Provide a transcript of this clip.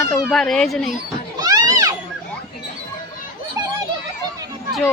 તો ઊભા રહે જ નહીં. જો.